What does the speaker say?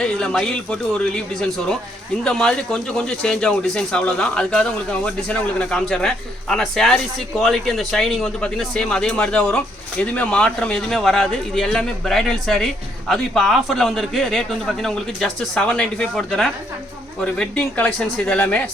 இதில் மயில் போட்டு ஒரு லீஃப் டிசைன்ஸ் வரும். இந்த மாதிரி கொஞ்சம் கொஞ்சம் சேஞ்ச் ஆகும் டிசைன்ஸ், அவ்வளோதான். அதுக்காக தான் உங்களுக்கு ஒவ்வொரு டிசைனாக உங்களுக்கு நான் காமிச்சிடுறேன். ஆனால் சாரீஸ் குவாலிட்டி, அந்த ஷைனிங் வந்து பார்த்தீங்கன்னா சேம் அதே மாதிரி தான் வரும். எதுவுமே மாற்றம் எதுவுமே வராது. இது எல்லாமே பிரைடல் saree. அது இப்போ ஆஃபரில் வந்திருக்கு. ரேட் வந்து பார்த்தீங்கன்னா உங்களுக்கு ஜஸ்ட் 795 போட்டு தரேன். ஒரு வெட்டிங் கலெக்ஷன்ஸ் இது எல்லாமே.